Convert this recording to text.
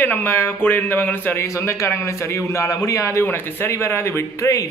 நம்ம கூட இருந்தவங்களும் சரி, சொந்தக்காரங்களும் சரி, உன்னால முடியாது, உனக்கு சரி வராது, விட்டுரு.